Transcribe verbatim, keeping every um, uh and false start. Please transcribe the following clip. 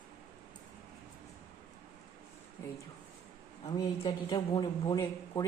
এই তো আমি এই কাঠিটা বনে বনে করে।